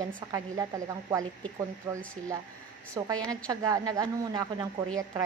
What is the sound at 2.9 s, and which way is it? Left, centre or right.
Speech, centre.